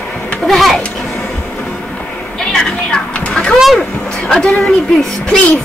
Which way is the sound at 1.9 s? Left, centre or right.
Centre.